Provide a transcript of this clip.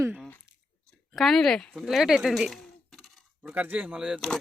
కానీలే, late అవుతుంది. ఇప్పుడు cut చేయి, మళ్ళీ చేద్దాం.